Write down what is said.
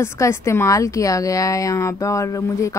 इसका इस्तेमाल किया गया है यहाँ पे और मुझे।